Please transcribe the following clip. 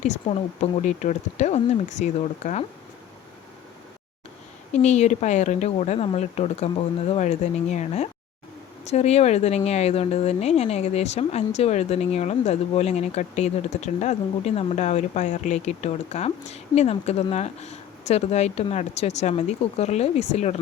Teaspoon ഉപ്പും കൂടി ഇട്ട് കൊടുത്തിട്ട് ഒന്ന് മിക്സ് ചെയ്ത് കൊടുക്കാം. ഇനി ഈ ഒരു പയറിന്റെ കൂടെ നമ്മൾ ഇട്ട് കൊടുക്കാൻ പോകുന്നത് വഴുതനങ്ങയാണ്. ചെറിയ വഴുതനങ്ങ ആയതുകൊണ്ട് തന്നെ ഞാൻ ഏകദേശം 5 വഴുതനങ്ങയോളം അതുപോലെ ഇങ്ങനെ കട്ട് ചെയ്തെടുത്തിട്ടുണ്ട്. അതും കൂടി നമ്മുടെ ആ ഒരു പയറിലേക്ക് ഇട്ട് കൊടുക്കാം. ഇനി നമുക്കിതൊന്ന് ചെറുതായിട്ടൊന്ന് അടച്ചു വെച്ചാൽ മതി. കുക്കറിൽ വിസിലിടണം.